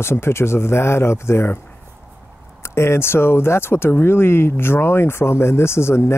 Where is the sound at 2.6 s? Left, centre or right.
Left.